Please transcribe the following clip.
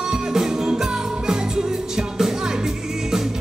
又讲欲出车爱你。